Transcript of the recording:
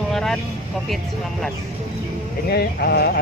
Penularan COVID-19. Ini.